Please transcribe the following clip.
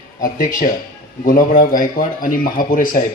अध्यक्ष गुलाबराव गायकवाड आणि महापुरे साहेब.